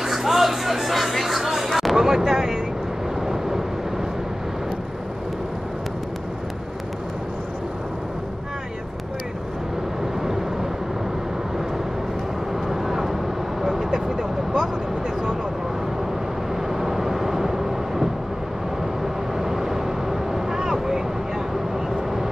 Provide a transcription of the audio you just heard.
¿Cómo estás, Eddie? Ah, ya se fueron. Ah, ¿pero qué te fuiste con tu esposo o te fuiste solo a trabajar? Ah, bueno, ya.